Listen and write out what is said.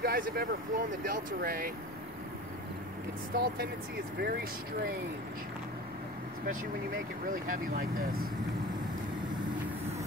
You guys have ever flown the Delta Ray, its stall tendency is very strange, especially when you make it really heavy like this.